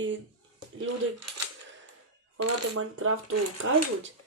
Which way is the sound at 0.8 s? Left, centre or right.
Right.